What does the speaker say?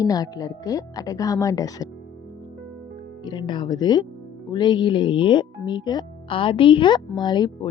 நாட்டில் இருக்க Atacama dessert. இரண்டாவது, உலகிலேயே மிக அதிக மழை.